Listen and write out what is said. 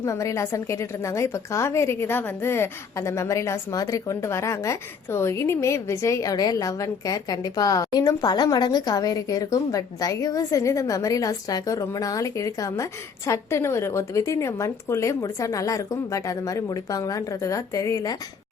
Memory லாஸ்ன்னு கேட்டுட்டு இருந்தாங்க. இப்போ காவேரிக்கு தான் வந்து அந்த மெமரி லாஸ் மாதிரி கொண்டு வராங்க. ஸோ இனிமே விஜய் உடைய love and care கண்டிப்பா இன்னும் பல மடங்கு காவேரிக்கு இருக்கும். பட் தயவு செஞ்சு இந்த மெமரி லாஸ் ட்ராக்கை ரொம்ப நாளைக்கு இழுக்காம சட்டுன்னு ஒரு வித்தின் மந்த்குள்ளேயே முடிச்சா நல்லா இருக்கும். பட் அந்த மாதிரி முடிப்பாங்களான்றது தான் தெரியல.